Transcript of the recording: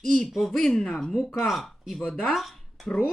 І повинна мука і вода.